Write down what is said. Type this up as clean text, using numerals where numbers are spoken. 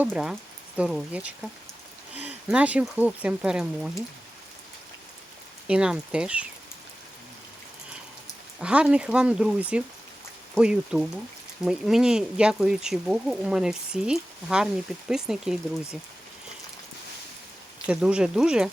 Добра, здоров'ячка, нашим хлопцям перемоги і нам теж. Гарних вам друзів по Ютубу. Мені, дякуючи Богу, у мене всі гарні підписники і друзі. Це дуже-дуже.